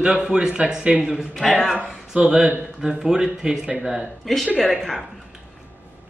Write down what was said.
Dog food is like same with cat. Yeah. So the food, it tastes like that. You should get a cat.